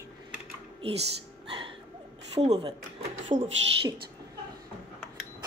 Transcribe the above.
Is full of it, full of shit.